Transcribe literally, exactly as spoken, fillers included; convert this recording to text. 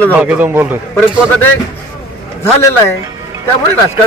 मागे जाऊन बोल. परंतु आता ते झालेलं आहे, त्यामुळे राजकारण.